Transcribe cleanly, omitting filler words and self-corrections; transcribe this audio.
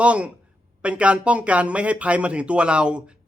ต้องเป็นการป้องกันไม่ให้ภัยมาถึงตัวเรา